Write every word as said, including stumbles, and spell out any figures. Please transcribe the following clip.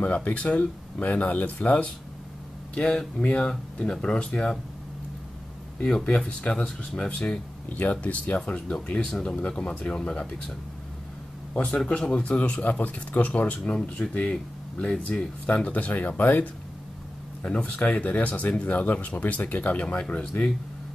μεγαπίξελ με ένα ελ ι ντι flash και μία την εμπρόστια, η οποία φυσικά θα σας χρησιμεύσει για τις διάφορες βιντεοκλήσεις, είναι το μηδέν κόμμα τρία μεγαπίξελ. Ο εσωτερικός αποθηκευτικός χώρος, συγγνώμη, του ζετ τι ι Blade G φτάνει τα τέσσερα γιγαμπάιτ, ενώ φυσικά η εταιρεία σας δίνει τη δυνατότητα να χρησιμοποιήσετε και κάποια microSD.